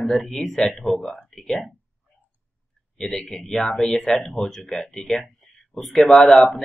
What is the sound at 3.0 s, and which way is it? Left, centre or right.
Speech, centre.